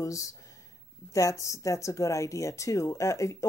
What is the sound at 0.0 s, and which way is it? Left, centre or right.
A woman's voice, left.